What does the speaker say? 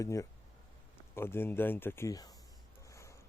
Сьогодні один день такий.